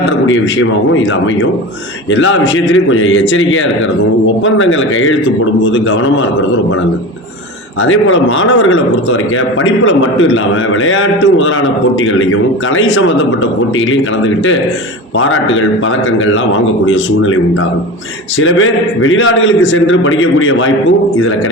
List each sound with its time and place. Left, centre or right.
0.3 s a man's voice: left
7.9 s a man's voice: left
15.2 s a man's voice: left
16.8 s a man's voice: left
18.3 s a man's voice: left